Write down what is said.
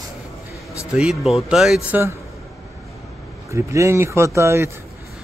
Стоит, болтается. Крепления не хватает.